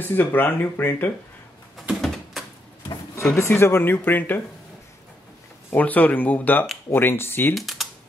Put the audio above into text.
This is a brand new printer. So this is our new printer. Also remove the orange seal.